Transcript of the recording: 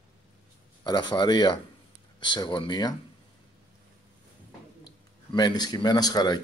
Ραφαρία σε γωνία, με ενισχυμένα σχαρακία.